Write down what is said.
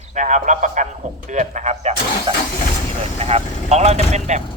นะครับ รับประกัน 6 เดือนนะครับ จากบริษัทนี้เลยนะครับ ของเราจะเป็นแบบ